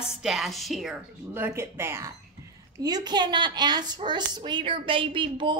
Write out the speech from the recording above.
Mustache here. Look at that. You cannot ask for a sweeter baby boy.